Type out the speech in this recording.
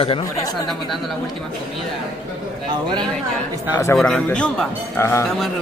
Que no. Por eso andamos dando las últimas comidas. Ahora estamos seguramente. En reunión, va. Ajá. Estamos en